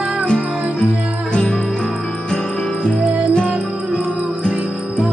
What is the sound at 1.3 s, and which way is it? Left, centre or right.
Music, centre.